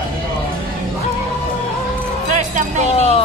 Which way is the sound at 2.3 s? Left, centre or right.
Right.